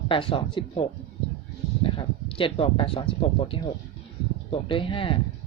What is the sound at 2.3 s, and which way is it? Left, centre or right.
Speech, left.